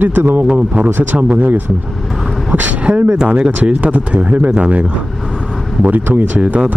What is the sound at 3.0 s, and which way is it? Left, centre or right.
Speech, centre.